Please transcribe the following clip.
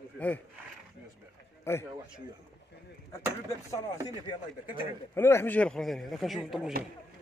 إيه. إيه. واحد شوية. افتح الباب الصلاة زينة فيها الله يبارك. افتح الباب. أنا رايح من الجهة الأخرى ثاني، دوك نشوف نطل من الجهة.